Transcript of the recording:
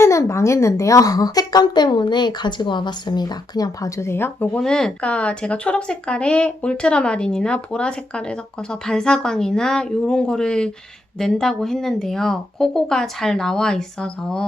는 망했는데요. 색감 때문에 가지고 와봤습니다. 그냥 봐주세요. 요거는 아까 제가 초록 색깔에 울트라마린이나 보라 색깔을 섞어서 반사광이나 이런 거를 낸다고 했는데요. 그거가 잘 나와 있어서.